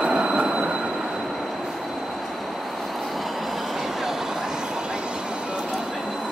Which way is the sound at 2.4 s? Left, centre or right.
Centre.